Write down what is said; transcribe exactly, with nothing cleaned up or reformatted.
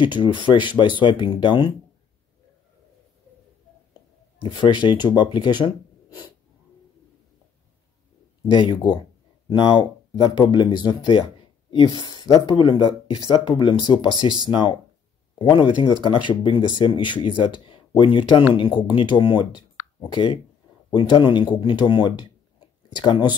To refresh by swiping down. Refresh the YouTube application. There you go. Now that problem is not there. If that problem that if that problem still persists now, one of the things that can actually bring the same issue is that when you turn on incognito mode, okay, when you turn on incognito mode, it can also